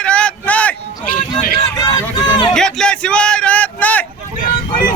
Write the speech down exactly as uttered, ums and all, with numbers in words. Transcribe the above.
राहत नाही, घेतल्याशिवाय राहत नाही.